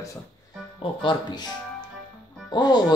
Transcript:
Oh, Corphish. Oh,